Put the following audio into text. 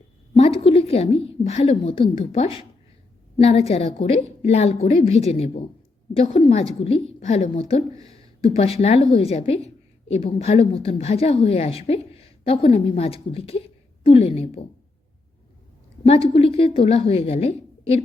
মাছগুলিকে আমি ভালো মতন দুপাশ নাড়াচাড়া করে লাল করে ভেজে নেব। যখন মাছগুলি ভালো মতন দুপাশ লাল হয়ে যাবে এবং ভালো মতন ভাজা হয়ে আসবে, তখন আমি মাছগুলিকে তুলে নেব। মাছগুলিকে তোলা হয়ে গেলে এর